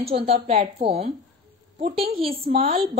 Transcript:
On the platform, putting his small.